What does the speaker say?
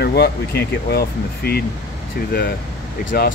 What, we can't get oil from the feed to the exhaust.